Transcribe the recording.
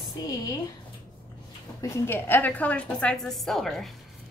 See if we can get other colors besides the silver.